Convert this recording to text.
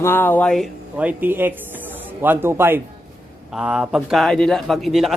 Yamaha YTX 125. Pag inilakas.